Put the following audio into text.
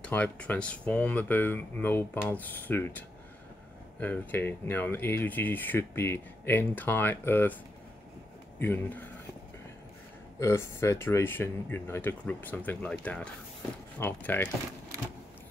Type transformable mobile suit. Okay, now the AUG should be anti-Earth Earth Federation United Group, something like that. Okay.